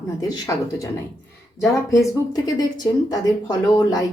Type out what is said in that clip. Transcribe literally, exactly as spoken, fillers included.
আপনাদের স্বাগত জানাই। যারা ফেসবুক থেকে দেখছেন তাদের ফলো, লাইক।